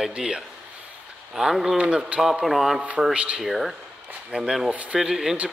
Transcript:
Idea. I'm gluing the top one on first here, and then we'll fit it into